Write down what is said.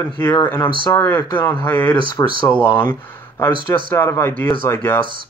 Here, and I'm sorry I've been on hiatus for so long. I was just out of ideas, I guess.